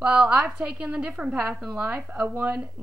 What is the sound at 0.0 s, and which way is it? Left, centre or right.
Speech, centre.